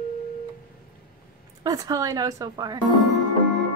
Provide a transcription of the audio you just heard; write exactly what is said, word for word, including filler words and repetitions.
That's all I know so far.